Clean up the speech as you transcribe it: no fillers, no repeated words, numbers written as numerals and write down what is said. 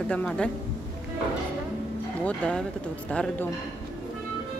Дома, да? Вот, да, вот это вот старый дом.